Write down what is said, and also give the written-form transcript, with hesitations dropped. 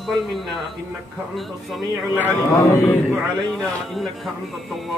منا إنك أنت السميع العليم وتب علينا إنك أنت التواب.